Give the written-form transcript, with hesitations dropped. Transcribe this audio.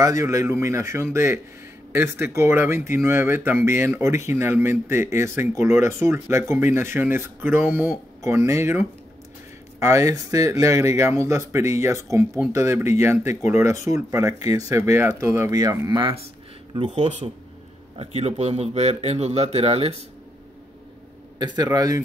La iluminación de este Cobra 29 también originalmente es en color azul. La combinación es cromo con negro. A este le agregamos las perillas con punta de brillante color azul para que se vea todavía más lujoso. Aquí lo podemos ver en los laterales. Este radio.